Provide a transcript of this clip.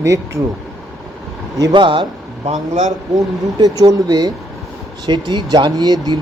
Metro এবার বাংলার কোন রুটে চলবে সেটি জানিয়ে দিল।